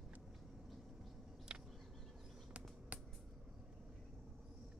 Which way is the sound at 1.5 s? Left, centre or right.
Centre.